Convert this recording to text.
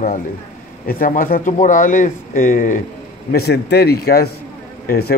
Estas masas tumorales mesentéricas se